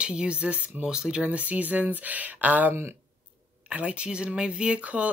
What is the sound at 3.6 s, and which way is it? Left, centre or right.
Speech, right.